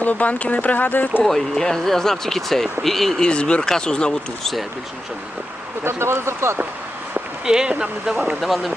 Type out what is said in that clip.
Банків не пригадуєте? Ой, я знав тільки цей. І збіркасу знав отут все, більше нічого не знав. То там давали зарплату. Ні, нам не давали, давали.